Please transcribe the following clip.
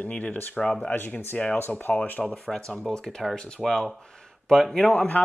It needed a scrub. As you can see, I also polished all the frets on both guitars as well. But, you know, I'm happy.